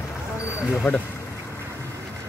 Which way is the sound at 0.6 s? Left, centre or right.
Centre.